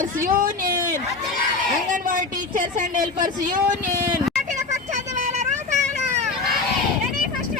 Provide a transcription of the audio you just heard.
Union, Anganwadi Teachers and Helpers Union. 18,000 రూపాయలు.